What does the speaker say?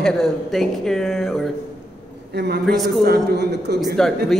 Had a daycare or And my mother started doing the cooking. We